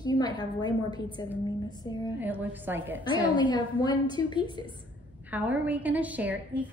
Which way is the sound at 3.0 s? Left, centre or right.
Centre.